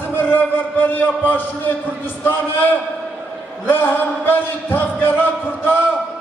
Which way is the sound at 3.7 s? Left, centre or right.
Left.